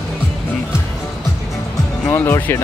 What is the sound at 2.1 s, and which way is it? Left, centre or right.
Speech, left.